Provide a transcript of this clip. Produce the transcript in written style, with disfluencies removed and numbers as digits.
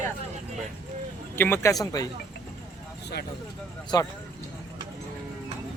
बरं. किंमत काय सांगता येईल? 60. 60.